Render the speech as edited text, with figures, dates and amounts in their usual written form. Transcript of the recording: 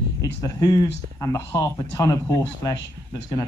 It's the hooves and the half a ton of horseflesh that's going to